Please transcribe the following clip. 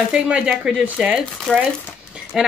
I take my decorative threads, and